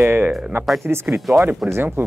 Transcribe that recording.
Na parte de escritório, por exemplo,